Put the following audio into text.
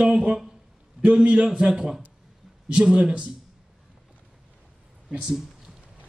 Septembre 2023. Je vous remercie. Merci.